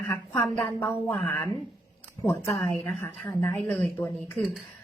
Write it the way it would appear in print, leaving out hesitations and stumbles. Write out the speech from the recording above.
นะคะความดันเบาหวาน หัวใจนะคะ ทานได้เลยตัวนี้คือ